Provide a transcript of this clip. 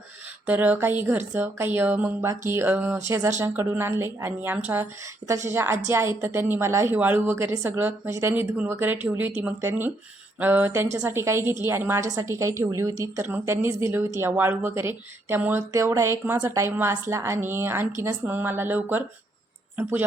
तर काही घरचं, काही मग बाकी शेजारच्यांकडून आणले. आणि आमच्या इथलच्या ज्या आजी आहेत, तर त्यांनी मला ही वाळू वगैरे सगळं म्हणजे त्यांनी धुवून वगैरे ठेवली होती. मग त्यांनी त्यांच्यासाठी काही घेतली आणि माझ्यासाठी काही ठेवली होती, तर मग त्यांनीच दिली होती या वाळू वगैरे. त्यामुळं तेवढा एक माझा टाईम वाचला आणि आणखीनच मग मला लवकर पूजा.